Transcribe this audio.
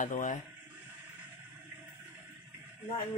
The way. Not in.